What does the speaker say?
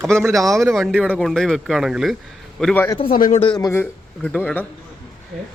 അപ്പോൾ നമ്മൾ രാവിലെ വണ്ടി ഇവിടെ കൊണ്ടുപോയി വെക്കുകയാണെങ്കിൽ ഒരു എത്ര സമയം കൊണ്ട് നമുക്ക് കിട്ടും ഏട്ടാ?